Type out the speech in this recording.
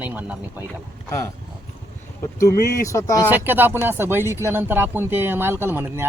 नाही म्हणणार नाही पहिल्याला. हा, पण तुम्ही स्वतः पण शक्यतो आपण असं बैल विकल्यानंतर आपण ते मालकाला म्हणत नाही.